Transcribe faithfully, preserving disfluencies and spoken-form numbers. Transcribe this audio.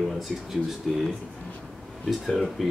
One six Tuesday. This therapy.